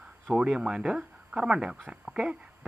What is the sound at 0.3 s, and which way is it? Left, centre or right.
Speech, centre.